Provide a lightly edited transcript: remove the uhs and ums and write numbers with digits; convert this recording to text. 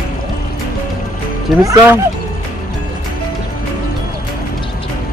재밌어?